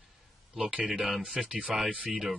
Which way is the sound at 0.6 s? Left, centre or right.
Right.